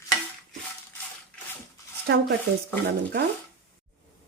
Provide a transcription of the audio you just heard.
Stove కట్టేసుకుందాం. ఇంకా.